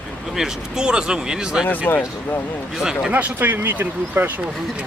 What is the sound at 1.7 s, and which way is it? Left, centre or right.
Speech, left.